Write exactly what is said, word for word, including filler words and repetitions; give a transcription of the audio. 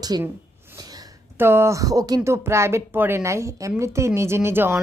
কঠিন। তো ও কিন্তু প্রাইভেট পড়ে নাই, এমনিতেই নিজে নিজে।